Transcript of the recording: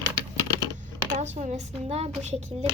Daha sonrasında bu şekilde.